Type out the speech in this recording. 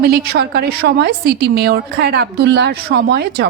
লীগ সরকারের সময় city mayor খায়ের আবদুল্লাহর সময়ে।